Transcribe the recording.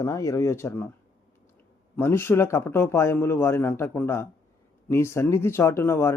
20వ చరణం. మనుష్యుల కపటోపాయములు వారిని అంటకుండా నీ సన్నిధి చాటున వారిని.